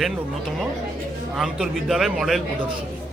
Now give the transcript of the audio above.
অন্যতম আন্তর্বিদ্যালয় মডেল প্রদর্শনী।